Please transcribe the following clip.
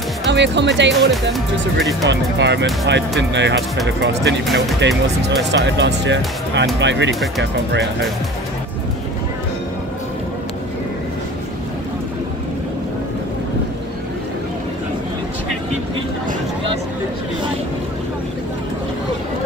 And we accommodate all of them. Just a really fun environment. I didn't know how to play lacrosse, didn't even know what the game was until I started last year, and like really quickly I felt very at home.